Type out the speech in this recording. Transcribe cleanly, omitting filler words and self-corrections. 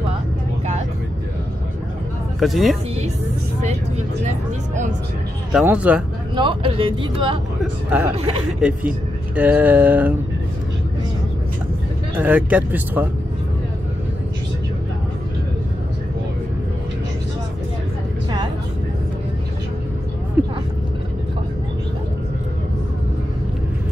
3, 4. Continue. 6, 7, 8, 9, 10, 11. T'as 11 doigts? Non, j'ai 10 doigts. Ah, et puis 4 plus 3. 4.